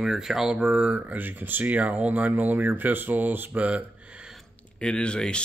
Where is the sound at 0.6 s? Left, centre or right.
Right.